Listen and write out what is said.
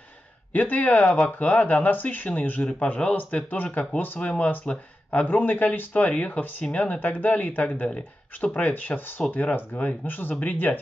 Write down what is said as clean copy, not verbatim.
Это и авокадо, а насыщенные жиры, пожалуйста, это тоже кокосовое масло, огромное количество орехов, семян и так далее, и так далее. Что про это сейчас в сотый раз говорить? Ну что за бредятина?